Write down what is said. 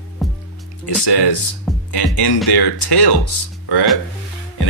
It says, and in their tails, right? And